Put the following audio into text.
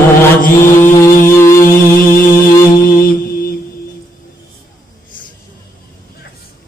الرجيم.